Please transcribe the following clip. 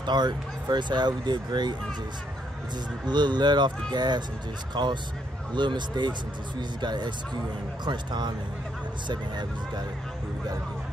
Start first half we did great and just a little let off the gas and just caused little mistakes and just we just got to execute and crunch time, and the second half we just got to do what we got to do.